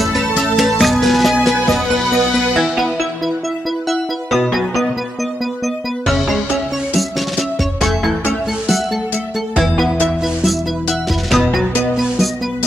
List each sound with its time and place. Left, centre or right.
0.0 s music: centre
3.9 s music: centre
6.0 s music: centre
9.6 s music: centre
11.3 s music: centre